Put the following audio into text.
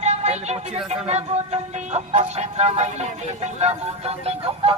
గొప్ప క్షేత్రమై విలసిల్లబోతుంది. గొప్ప.